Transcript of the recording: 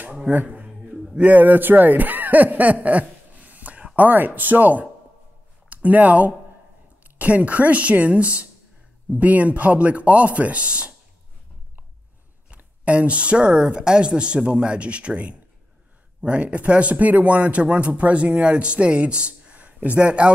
Right? Yeah, that's right. All right, so now, can Christians be in public office and serve as the civil magistrate? Right? If Pastor Peter wanted to run for president of the United States, is that out?